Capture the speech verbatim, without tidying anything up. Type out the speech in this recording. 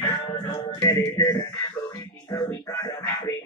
No, no,